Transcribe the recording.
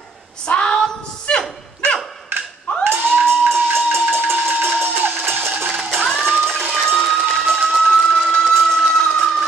三省了。